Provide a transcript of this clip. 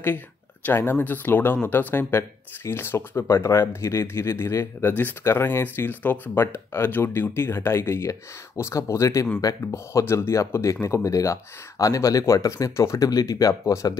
कि चाइना में जो स्लो डाउन होता है उसका impact steel stocks पे पड़ रहा है। अब धीरे धीरे धीरे रजिस्ट कर रहे हैं steel stocks, but जो ड्यूटी घटाई गई है उसका पॉजिटिव इम्पैक्ट बहुत जल्दी आपको देखने को मिलेगा। आने वाले क्वार्टर्स में प्रॉफिटेबिलिटी पे आपको असर।